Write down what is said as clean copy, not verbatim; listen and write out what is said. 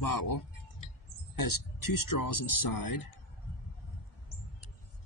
Bottle has two straws inside.